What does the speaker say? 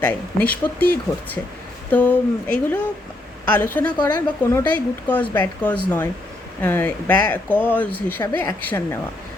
তাই নিষ্পত্তিই ঘটছে। তো এগুলো আলোচনা করার বা কোনোটাই good cause bad cause নয়, কজ হিসাবে অ্যাকশান নেওয়া।